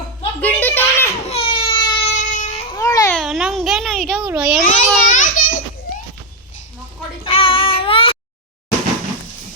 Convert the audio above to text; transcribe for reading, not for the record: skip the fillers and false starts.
ಗಿಂಡು ತಾನೆ ಒಳ್ಳೆ ನಂಗೇನೋ ಇದಾಗಲ್ವ? ಏನೋ.